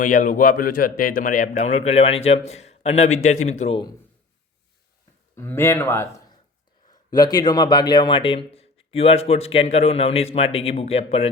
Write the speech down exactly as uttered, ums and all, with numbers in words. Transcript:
અહીંયા લોગો આપેલો છે. અત્યારે તમારે એપ ડાઉનલોડ કરી લેવાની છે. અને વિદ્યાર્થી મિત્રો, મેન વાત, લકી ડ્રોમાં ભાગ લેવા માટે QR code scan કરો, નવનીત સ્માર્ટ ડિગી બુક એપ પર.